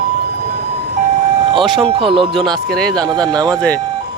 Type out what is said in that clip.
অসংখ্য লোকজন আজকের এই জানাজার নামাজে।